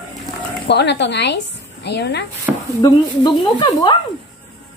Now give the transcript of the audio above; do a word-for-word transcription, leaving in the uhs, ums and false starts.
Kuo na tong ice. Ayaw na. Dung dungmo ka buang.